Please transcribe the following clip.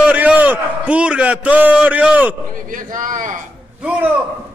Purgatorio. ¡Mi vieja! ¡Duro!